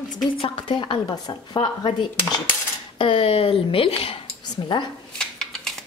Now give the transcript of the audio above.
بتقطيع البصل، فغادي نجيب الملح، بسم الله.